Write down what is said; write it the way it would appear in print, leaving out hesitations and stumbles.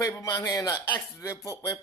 Paper in my hand, I accidentally put my.